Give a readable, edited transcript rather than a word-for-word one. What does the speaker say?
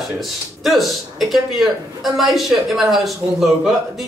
is. Dus, ik heb hier een meisje in mijn huis rondlopen. Die